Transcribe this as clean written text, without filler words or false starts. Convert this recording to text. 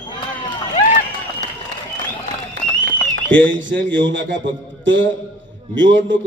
Tension घेऊ नका, फक्त निवडणूक.